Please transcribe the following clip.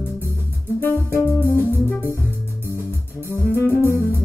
(no speech)